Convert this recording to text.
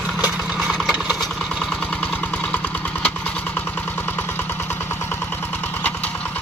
(no speech)